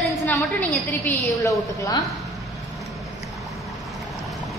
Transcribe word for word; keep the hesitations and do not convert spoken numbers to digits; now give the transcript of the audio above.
இருந்துச்சுன்னா மட்டும் நீங்கள் திருப்பி உள்ளே விட்டுக்கலாம்.